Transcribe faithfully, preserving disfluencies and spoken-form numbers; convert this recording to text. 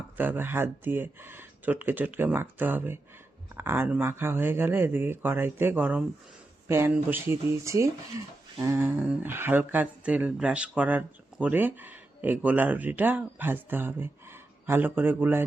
মাখতে হবে, হাত দিয়ে চটকে চটকে মাখতে হবে। আর মাখা হয়ে গেলে এদিকে কড়াইতে গরম প্যান বসিয়ে দিয়েছি। হালকা তেল ব্রাশ করার করে এই গোলা রুটিটা ভাজতে হবে। ভালো করে গুলায়।